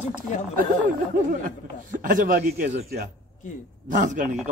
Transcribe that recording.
अच्छा, बाकी क्या सोचा? की? डांस करने की।